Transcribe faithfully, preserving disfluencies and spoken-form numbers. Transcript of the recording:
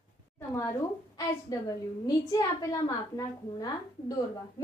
તમારું H W. નીચે આપેલા માપના ખૂણા દોરવા.